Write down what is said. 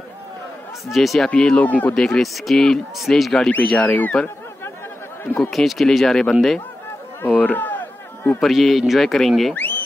जैसे आप ये लोगों को देख रहे हैं, स्लेज गाड़ी पे जा रहे हैं ऊपर, इनको खींच के ले जा रहे बंदे और ऊपर ये एंजॉय करेंगे।